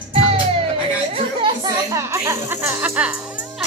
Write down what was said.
I got drip to say.